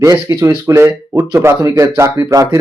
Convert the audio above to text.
বেশ কিছু স্কুলে উচ্চ প্রাথমিকের চাকরি প্রার্থীরা।